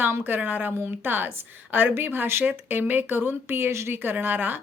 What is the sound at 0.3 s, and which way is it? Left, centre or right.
A woman's voice, right.